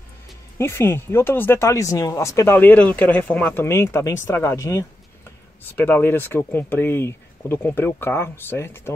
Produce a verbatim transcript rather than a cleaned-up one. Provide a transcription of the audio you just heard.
Enfim, e outros detalhezinhos. As pedaleiras eu quero reformar também, que tá bem estragadinha. As pedaleiras que eu comprei quando eu comprei o carro, certo? Então